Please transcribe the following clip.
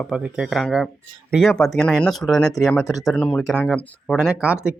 பார்த்து கேட்குறாங்க. ரியா பார்த்தீங்கன்னா என்ன சொல்கிறதுனே தெரியாமல் திரு திருன்னு முழிக்கிறாங்க. உடனே கார்த்திக்.